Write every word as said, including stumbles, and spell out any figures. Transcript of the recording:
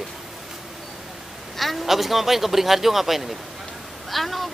Anu, Habis ngapain ke Beringharjo, ngapain ini? Anu.